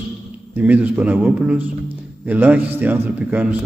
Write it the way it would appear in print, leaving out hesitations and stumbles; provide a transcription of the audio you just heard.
Δημήτρης Παναγόπουλος, ελάχιστοι άνθρωποι κάνουν.